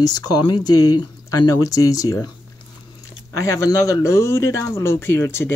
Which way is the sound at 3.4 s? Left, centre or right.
Centre.